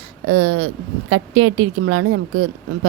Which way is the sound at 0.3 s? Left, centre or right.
Right.